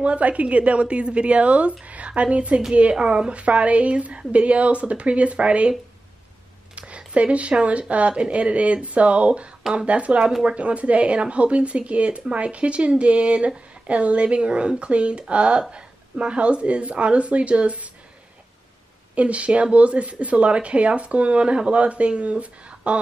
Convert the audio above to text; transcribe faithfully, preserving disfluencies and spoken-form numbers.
Once I can get done with these videos, I need to get um Friday's video, so the previous Friday savings challenge up and edited. So um that's what I'll be working on today, and I'm hoping to get my kitchen den and living room cleaned up. My house is honestly just in shambles. It's, it's a lot of chaos going on. I have a lot of things.